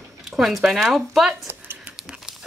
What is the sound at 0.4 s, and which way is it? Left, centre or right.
Speech, centre.